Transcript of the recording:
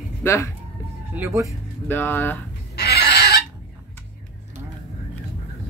Да. Любовь? Да.